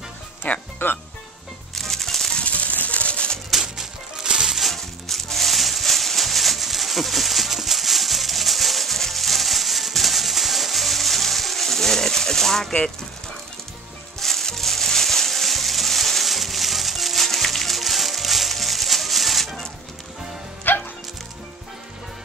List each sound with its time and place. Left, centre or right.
0.4 s speech: left
1.8 s music: centre
2.4 s music: left
3.6 s music: centre
4.6 s a sound: centre
14.2 s music: centre
20.7 s music: left